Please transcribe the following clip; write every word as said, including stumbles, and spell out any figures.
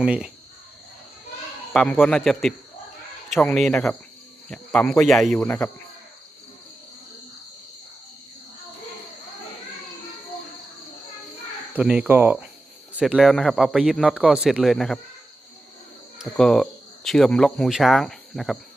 นี้ ปั๊มก็น่าจะติด ช่องนี้นะครับเนี่ยปั๊มก็ใหญ่อยู่นะครับ ตัวนี้ก็เสร็จแล้วนะครับ เอาไปยึดน็อตก็เสร็จเลยนะครับ แล้วก็เชื่อมล็อกหูช้างนะครับ